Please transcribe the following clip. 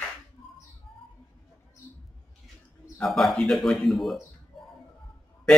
A partida continua.